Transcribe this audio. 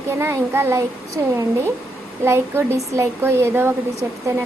ఓకేనా? ఇంకా లైక్ చేయండి. లైక్ డిస్లైక్ ఏదో ఒకటి చెప్తేనే.